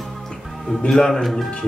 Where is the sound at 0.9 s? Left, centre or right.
Centre.